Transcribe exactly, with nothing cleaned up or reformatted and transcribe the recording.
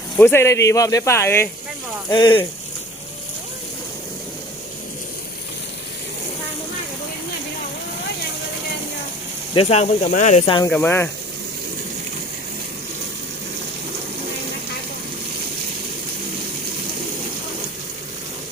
ผู้ใส่ได้ดีพร้อมได้ป่าเอ้ย แม่นบอก เออ ทางมากกับพวกเงินพี่น้องเอ้ยยังเลยยังอยู่ เดี๋ยวสร้างเพิ่งกลับมาเดี๋ยวสร้างเพิ่งกลับมา นะคะ